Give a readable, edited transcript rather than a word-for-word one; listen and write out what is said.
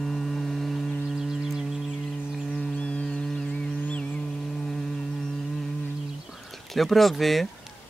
Deu pra ver.